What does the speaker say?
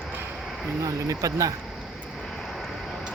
Yun na, lumipad na.